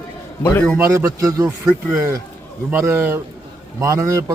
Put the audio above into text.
ताकि हमारे बच्चे जो फिट रहे, जो हमारे माननीय।